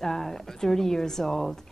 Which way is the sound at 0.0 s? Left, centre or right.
Centre.